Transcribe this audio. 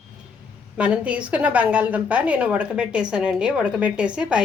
మనం తీసుకున్న బంగాళదుంప నేను ఉడకబెట్టేసానండి. ఉడకబెట్టేసి పై